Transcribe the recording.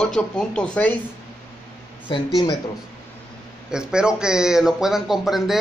8.6 centímetros. Espero que lo puedan comprender.